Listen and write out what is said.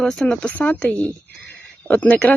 Написати їй. От якраз.